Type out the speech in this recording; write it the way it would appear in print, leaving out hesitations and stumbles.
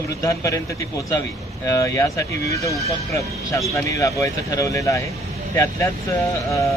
वृद्धांपर्यंत ती पोचावी यासाठी विविध उपक्रम शासनाने राबवायचं ठरवलेलं आहे. त्यातल्याच